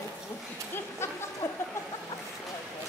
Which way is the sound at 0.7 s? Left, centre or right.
Left.